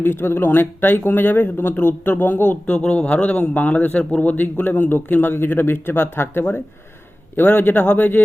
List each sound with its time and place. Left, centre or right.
0.0 s speech: left